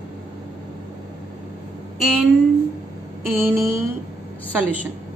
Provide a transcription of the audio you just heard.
In any solution.